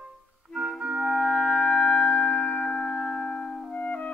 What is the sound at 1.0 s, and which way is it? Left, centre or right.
Music, centre.